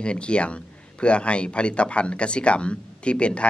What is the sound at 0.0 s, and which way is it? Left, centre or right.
Speech, left.